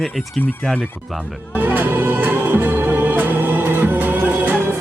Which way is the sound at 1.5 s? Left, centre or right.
Right.